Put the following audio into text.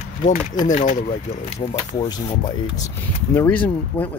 One, and then all the regulars, 1x4s and 1x8s. And the reason I went with